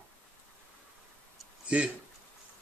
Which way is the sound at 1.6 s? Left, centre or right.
Right.